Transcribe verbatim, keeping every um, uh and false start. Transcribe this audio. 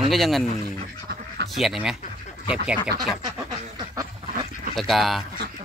มันก็ยังเงิน เขียดเห็นไหมแกบแกบแกบแกบ แล้วก็